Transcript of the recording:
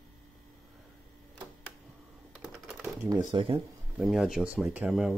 Give me a second. Let me adjust my camera.